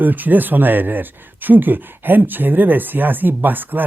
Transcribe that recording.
Ölçüde sona erer. Çünkü hem çevre ve siyasi baskılar.